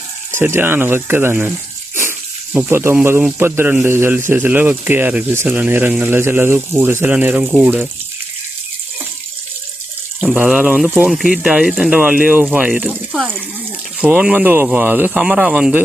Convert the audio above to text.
சரியான வெக்க தானே. 39 32 செல்சியஸில் வெக்கையாக இருக்குது சில நேரங்களில், சிலது கூட, சில நேரம் கூட. அப்போ அதால் வந்து ஃபோன் ஹீட் ஆகி தண்டை வாழியே ஆஃப் ஆகிடுது. ஃபோன் வந்து ஆஃப் ஆகுது, கேமரா வந்து.